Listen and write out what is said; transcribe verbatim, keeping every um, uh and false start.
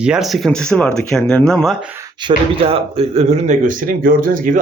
Yer sıkıntısı vardı kendilerinin ama şöyle bir daha öbürünü de göstereyim. Gördüğünüz gibi.